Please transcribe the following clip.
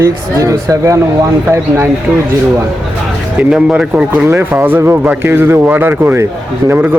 607159201। এই নাম্বারে কল করলে পাওয়া যাবে, বা কেউ যদি অর্ডার করে এই নাম্বারে।